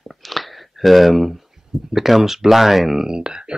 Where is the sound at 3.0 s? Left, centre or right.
Right.